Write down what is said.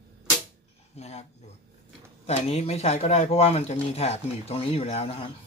นะครับดู แต่นี้ไม่ใช้ก็ได้เพราะว่ามันจะมีแถบหนีบตรงนี้อยู่แล้วนะครับ